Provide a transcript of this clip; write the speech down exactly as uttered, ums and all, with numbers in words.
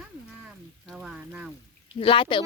งามทว่าเน่า ลายเติบ